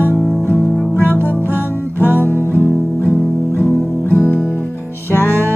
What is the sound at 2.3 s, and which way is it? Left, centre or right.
Music, left.